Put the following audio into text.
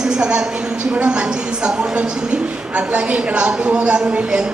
Authority నుంచి కూడా మంచి సపోర్ట్ వచ్చింది. అట్లాగే ఇక్కడ ఆర్టీఓ గారు వీళ్ళు.